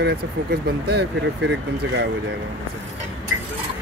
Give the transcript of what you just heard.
ऐसा फोकस बनता है, फिर एकदम से गायब हो जाएगा।